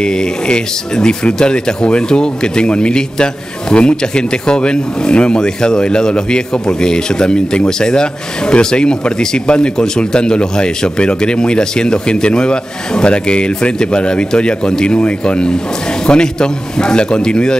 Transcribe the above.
Es disfrutar de esta juventud que tengo en mi lista, porque mucha gente joven, no hemos dejado de lado a los viejos, porque yo también tengo esa edad, pero seguimos participando y consultándolos a ellos, pero queremos ir haciendo gente nueva para que el Frente para la Victoria continúe con esto, la continuidad.